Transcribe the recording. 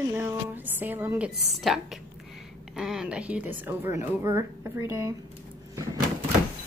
Know Salem gets stuck, and I hear this over and over every day.